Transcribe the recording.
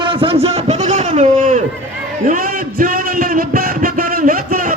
సంక్షేమ పథకాలను ఇవాళ జీవో నంబర్ 36 ప్రకారం.